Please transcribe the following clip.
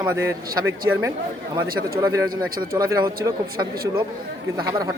আমাদের সাবেক চেয়ারম্যান আমাদের সাথে চলাফেরার জন্য একসাথে চলাফেরা হচ্ছিল, খুব শান্তিসুলভ, কিন্তু আবার হঠাৎ।